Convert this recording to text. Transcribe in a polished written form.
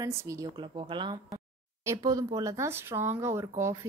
Friends, வீடியோக்குள்ளே போகலாம். எப்போதும் போல தான் ஸ்ட்ராங்காக ஒரு காஃபி.